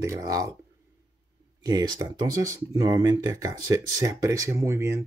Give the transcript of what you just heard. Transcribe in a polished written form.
Degradado. Y ahí está. Entonces, nuevamente acá se aprecia muy bien.